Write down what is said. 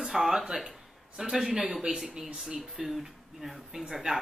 It's hard. Like, sometimes you know your basic needs, sleep, food, you know, things like that.